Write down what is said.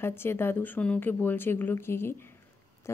খাচ্ছে, দাদু সোনুকে বলছে এগুলো কী কী।